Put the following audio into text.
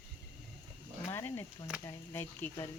મારે ને થોડી કાંઈ લાઈટકી કરવી.